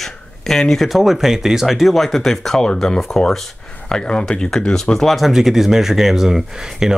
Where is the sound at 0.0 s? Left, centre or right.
Centre.